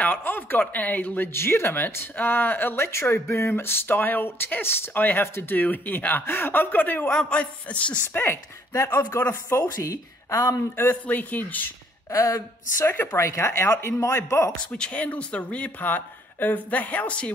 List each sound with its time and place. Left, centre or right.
0.0 s speech: left
7.1 s speech: centre
8.2 s speech: left
9.8 s a woman's voice: left
10.8 s speech: left
12.1 s speech: left
12.4 s speech: left
14.6 s speech: centre